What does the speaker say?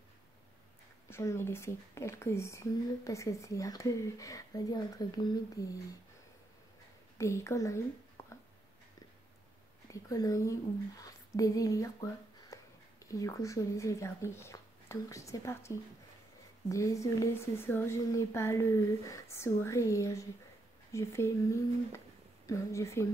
J'en ai laissé quelques-unes parce que c'est un peu, on va dire entre guillemets, des conneries, quoi. Des conneries ou des délires, quoi. Et du coup, je les ai gardées. Donc, c'est parti. Désolée, ce soir, je n'ai pas le sourire. Je fais mine. Non, je fais.